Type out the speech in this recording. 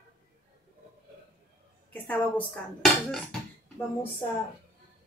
Que estaba buscando. Entonces vamos a